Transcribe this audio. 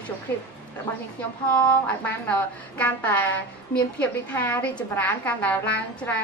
Clip របស់នាងខ្ញុំផងឲ្យបានកាន់តែមានភាពដូចថារីកចម្រើនកាន់តែឡើងច្រើន។